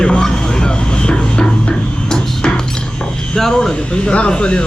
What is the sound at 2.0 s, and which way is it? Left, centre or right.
Music, centre.